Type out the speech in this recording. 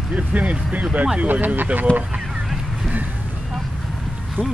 You're feeling your finger back too while you go get that ball.